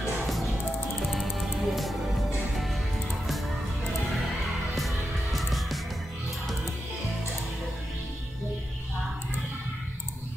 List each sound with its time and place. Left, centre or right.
0.0 s music: centre
3.3 s music: centre